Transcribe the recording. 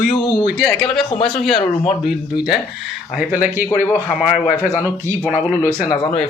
দুয়ো এতিয়া একেলগে সোমাইছোহি আৰু ৰুমত দুইটাই আহি পেলাই কি কৰিব, আমাৰ ৱাইফে জানো কি বনাবলৈ লৈছে নাজানো।